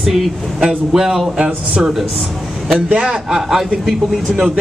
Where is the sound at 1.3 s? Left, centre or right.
Right.